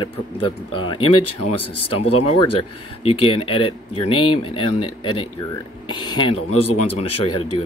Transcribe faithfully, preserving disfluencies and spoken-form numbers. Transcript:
The uh, image. I almost stumbled on my words there. You can edit your name and edit, edit your handle. And those are the ones I'm gonna show you how to do.